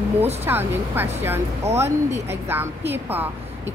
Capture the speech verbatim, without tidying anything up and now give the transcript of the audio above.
Most challenging questions on the exam paper.